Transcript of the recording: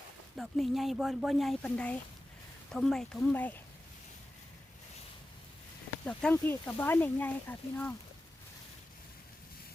ดอกนี่ใหญ่บ่บ่ใหญ่ปานใด ถมใบถมใบ ดอกทั้งพี่กับบ้านใหญ่ค่ะพี่น้อง